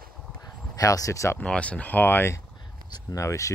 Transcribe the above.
House sits up nice and high, so no issue.